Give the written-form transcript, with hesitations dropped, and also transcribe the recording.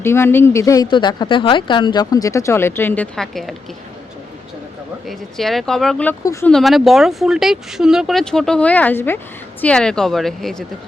Demanding বিধায়ী তো দেখাতে হয়, কারণ যখন যেটা চলে ট্রেন্ডে থাকে আর কি। এই যে চেয়ারের কভারগুলো খুব সুন্দর, মানে বড় ফুলটাই সুন্দর করে ছোট হয়ে আসবে চেয়ারের কভারে। এই যে দেখুন।